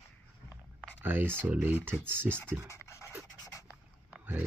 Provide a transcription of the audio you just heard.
Isolated system.